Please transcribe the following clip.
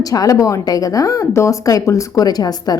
చాలా బాగుంటాయి కదా. దోసకాయ పులుసు కూర చేస్తారు.